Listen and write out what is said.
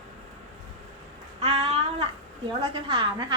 เอาล่ะ เดี๋ยวเราจะผ่านะคะ